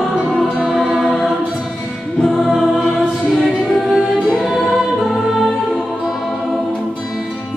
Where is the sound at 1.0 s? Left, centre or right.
Centre.